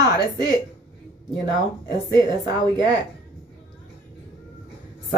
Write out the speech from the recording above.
That's it. You know, that's it. That's all we got.